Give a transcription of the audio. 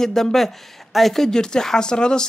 Dambe ay ka jirtay xasrado.